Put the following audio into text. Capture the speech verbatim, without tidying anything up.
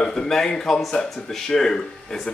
The main concept of the shoe is that